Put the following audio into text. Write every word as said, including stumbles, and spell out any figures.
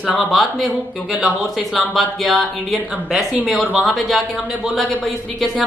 इस्लामाबाद में हूँ, क्योंकि लाहौर से इस्लामाबाद गया इंडियन एम्बेसी में, और वहां पे जाके हमने बोला कि भाई इस तरीके से हम।